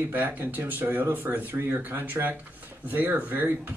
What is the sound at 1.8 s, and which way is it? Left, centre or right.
Speech, right.